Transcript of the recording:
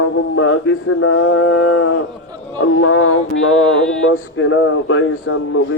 اللهم أغثنا، اللهم اسقنا غيثا.